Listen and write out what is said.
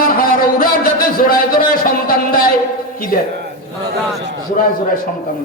হাওয়ার ওরা যাতে জোড়ায় জোড়ায় সন্তান দেয়। কি দেয়? জোড়ায় জোড়ায় সন্তান।